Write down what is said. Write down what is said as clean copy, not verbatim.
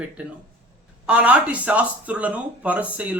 పెట్టెను. ఆనాటి శాస్త్రులను పరిసయ్యులను.